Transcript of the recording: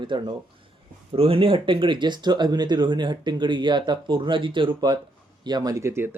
मित्रांनो, रोहिणी हट्टंगडी, ज्येष्ठ अभिनेत्री रोहिणी हट्टंगडी या आता पूर्णाजीच्या रूपात या मालिकेत येत.